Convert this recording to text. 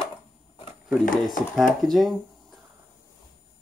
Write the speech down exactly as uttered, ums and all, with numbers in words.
Pretty basic packaging.